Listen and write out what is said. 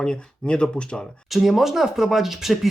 Niedopuszczalne. Czy nie można wprowadzić przepisów?